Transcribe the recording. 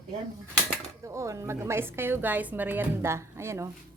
Yan. Doon, magmais kayo guys, merienda. Ayan oh.